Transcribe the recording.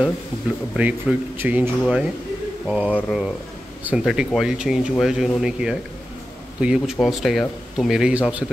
Brake fluid change हुआ है और synthetic oil change हुआ है जो इन्होंने किया है। तो ये कुछ कॉस्ट है यार। तो मेरे हिसाब से तो।